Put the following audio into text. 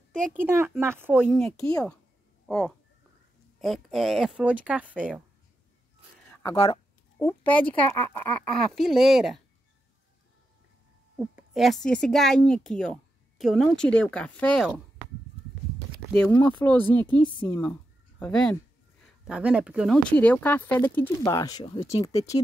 Tem aqui na folhinha aqui, ó. Ó. É flor de café, ó. Agora, o pé de a fileira. Esse gainho aqui, ó. Que eu não tirei o café, ó. Deu uma florzinha aqui em cima, ó. Tá vendo? Tá vendo? É porque eu não tirei o café daqui de baixo, ó. Eu tinha que ter tirado.